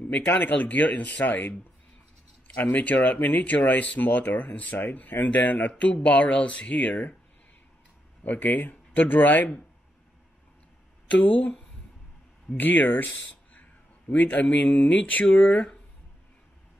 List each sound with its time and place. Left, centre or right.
0.1 s speech: left
5.7 s speech: left
8.2 s speech: left
11.1 s speech: left
15.2 s speech: centre